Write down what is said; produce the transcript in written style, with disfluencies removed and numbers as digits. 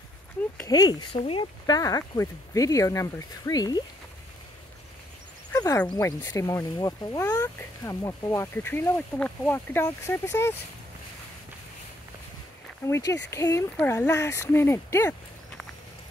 Okay, so we are back with video number 3 of our Wednesday morning woofer walk. I'm Woofer Walker Trilo with the Woofer Walker Dog Services. And we just came for a last minute dip.